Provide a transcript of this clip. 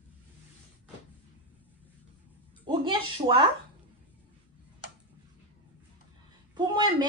Ou gen chwa. Pou mwen.